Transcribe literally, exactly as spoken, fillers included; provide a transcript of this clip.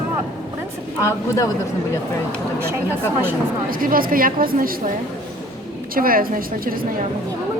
В принципі, А куда вы должны были отправить фотографию? На Ще я сама ще не какой номер? знаю. Скажіть, будь ласка, як вас знайшли? Чи ви знайшли через знайомих? Ні, ну,